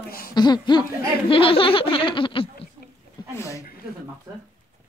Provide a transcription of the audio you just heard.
After everything I did for you. Anyway, it doesn't matter.